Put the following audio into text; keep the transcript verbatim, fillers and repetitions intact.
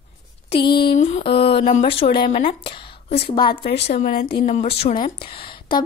तीन नंबर छोड़े हैं मैंने। उसके बाद फिर से मैंने तीन नंबर छोड़े हैं। तब।